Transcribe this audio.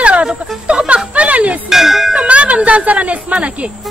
واده وکړه، ته خو په خپله نیستمنه، نو ما به هم ځان سره نیستمنه کړې.